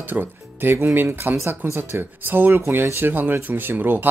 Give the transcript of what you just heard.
트롯 대국민 감사 콘서트 서울 공연 실황을 중심으로.